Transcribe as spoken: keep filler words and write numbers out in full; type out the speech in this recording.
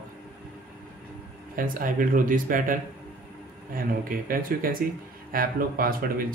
Friends, I will draw this pattern and okay. Friends, you can see app lock password will